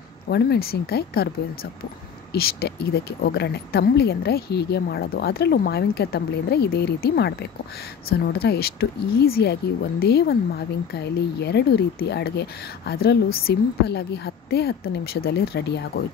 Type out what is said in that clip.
ಒಣಮೆಣ್ಸಿನ್ಕಾಯಿ, ಕರ್ಬೇವಿನ ಸೊಪ್ಪು, ಇಷ್ಟೇ ಇದಕ್ಕೆ ಒಗ್ಗರಣೆ. ತಂಬುಳಿ ಅಂದರೆ ಹೀಗೆ ಮಾಡೋದು, ಅದರಲ್ಲೂ ಮಾವಿನಕಾಯಿ ತಂಬುಳಿ ಅಂದರೆ ಇದೇ ರೀತಿ ಮಾಡಬೇಕು. ಸೊ ನೋಡಿದ್ರೆ ಎಷ್ಟು ಈಸಿಯಾಗಿ ಒಂದೇ ಒಂದು ಮಾವಿನಕಾಯಲ್ಲಿ ಎರಡು ರೀತಿ ಅಡುಗೆ, ಅದರಲ್ಲೂ ಸಿಂಪಲಾಗಿ 10 ನಿಮಿಷದಲ್ಲಿ ರೆಡಿ ಆಗೋಯ್ತು.